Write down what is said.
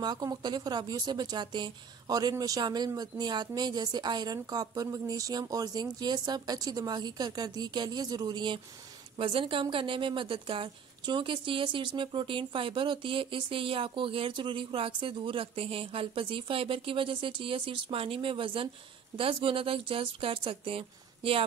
दिमाग को मुख्तलिफ खराबियों से बचाते हैं और इनमें शामिल मदनियात में जैसे iron, copper, magnesium और जिंक, ये सब अच्छी दिमागी कारकर्दगी के लिए ज़रूरी हैं। वज़न कम करने में मददगार। चूँकि चिया सीड्स में प्रोटीन फाइबर होती है, इसलिए ये आपको गैर ज़रूरी खुराक से दूर रखते हैं। हल पजीर फाइबर की वजह से चिया सीड्स पानी में वज़न 10 गुना तक जज्ब कर सकते हैं। ये।